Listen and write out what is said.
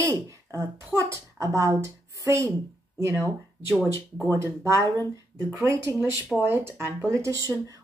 Thought about fame. You know, George Gordon Byron, the great English poet and politician,